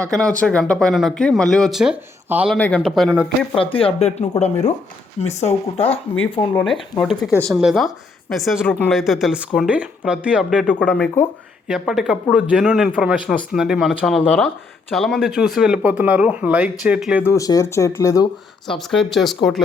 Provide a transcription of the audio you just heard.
పక్కనే వచ్చే గంట పైన నొక్కి, మళ్ళీ వచ్చే ఆల్ అనే గంట పైన నొక్కి ప్రతి అప్డేట్ను కూడా మీరు మిస్ అవ్వకుండా మీ ఫోన్లోనే నోటిఫికేషన్ లేదా మెసేజ్ రూపంలో అయితే తెలుసుకోండి. ప్రతి అప్డేటు కూడా మీకు ఎప్పటికప్పుడు జెన్యున్ ఇన్ఫర్మేషన్ వస్తుందండి మన ఛానల్ ద్వారా. చాలామంది చూసి వెళ్ళిపోతున్నారు, లైక్ చేయట్లేదు, షేర్ చేయట్లేదు, సబ్స్క్రైబ్ చేసుకోవట్లేదు.